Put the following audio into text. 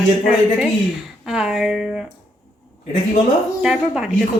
এরপরে এটা কি? আর এটা কি বলো? তারপর বাকিটা।